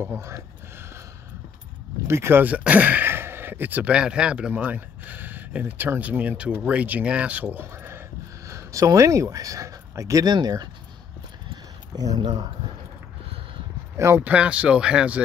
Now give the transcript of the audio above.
Because it's a bad habit of mine, and it turns me into a raging asshole. So anyways, I get in there, and El Paso has